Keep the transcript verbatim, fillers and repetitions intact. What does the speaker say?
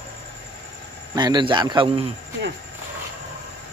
Này đơn giản không?